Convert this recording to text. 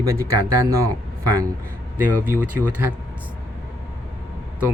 บรรยากาศด้านนอกฝั่งเดอวิวทิวทัศน์ ตรง